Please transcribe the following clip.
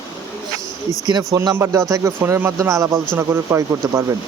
স্ক্রিনে phone number দেওয়া থাকবে, ফোনের মাধ্যমে আলাপ আলোচনা করে ক্রয় করতে পারবেন।